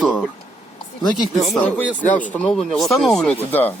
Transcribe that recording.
На яких підставах? Для встановлення вашої особи. Встановлюйте, да.